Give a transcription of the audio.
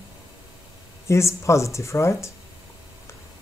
is positive, right?